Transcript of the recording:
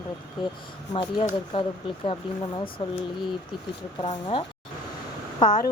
பண்ணுறதுக்கு மரியாதை இருக்காது உங்களுக்கு அப்படின்ற மாதிரி சொல்லி திட்டிகிட்டு இருக்கிறாங்க. பாரு.